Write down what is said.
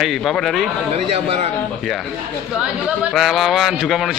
Bapak dari? Dari Jawa Barat. Ya. Relawan juga manusia.